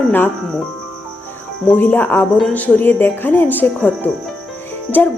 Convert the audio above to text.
নাক মুখ। মহিলা আবরণ সরিয়ে দেখালেন সে ক্ষত, যার।